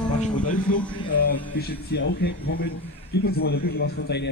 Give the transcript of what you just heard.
Machst Modellflug, bist jetzt hier auch hergekommen. Gib uns mal ein bisschen was von deiner